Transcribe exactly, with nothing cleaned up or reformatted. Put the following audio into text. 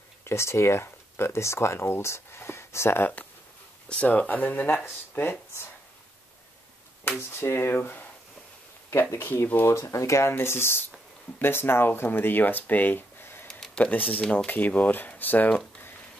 just here, but this is quite an old setup. So, and then the next bit is to get the keyboard, and again this is this now will come with a U S B, but this is an old keyboard. So